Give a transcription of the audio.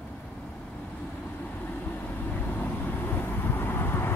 (no speech)